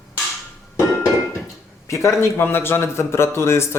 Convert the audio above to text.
Piekarnik mam nagrzany do temperatury